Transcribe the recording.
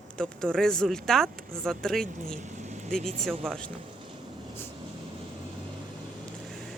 Тобто результат за 3 дні. Дивіться уважно.